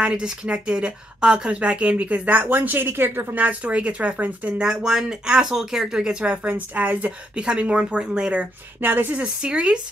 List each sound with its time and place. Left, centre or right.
0.0 s a woman's voice: centre; by 3.3 s right
3.3 s a woman's voice: right
4.6 s speech: centre
6.3 s a woman's voice: right
8.8 s speech: right
9.4 s speech: centre